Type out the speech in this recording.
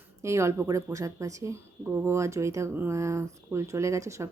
এই অল্প করে প্রসাদ পাচ্ছি। গোগো আর জয়িতা স্কুল চলে গেছে, সব।